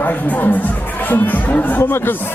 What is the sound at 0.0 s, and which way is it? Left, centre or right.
Speech, left.